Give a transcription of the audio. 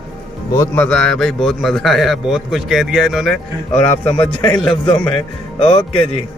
बहुत मज़ा आया भाई, बहुत मज़ा आया, बहुत कुछ कह दिया इन्होंने और आप समझ जाएं लफ्ज़ों में। ओके जी।